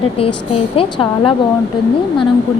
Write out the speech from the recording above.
Taste అయితే చాలా బాగుంటుంది. మనం.